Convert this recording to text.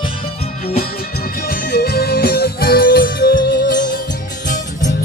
Yo, yo, yo, yo, yo, yo.